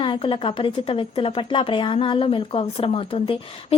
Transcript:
నాయకులకు అపరిచిత వ్యక్తుల పట్ల ప్రయాణాల్లో మెలకువ అవసరమవుతుంది. మీ